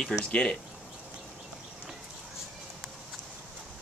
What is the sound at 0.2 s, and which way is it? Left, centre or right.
Speech, centre.